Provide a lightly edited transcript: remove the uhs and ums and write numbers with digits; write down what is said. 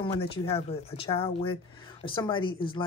Someone that you have a child with, or somebody is like.